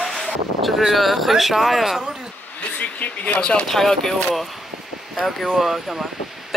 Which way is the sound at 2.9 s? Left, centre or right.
Left.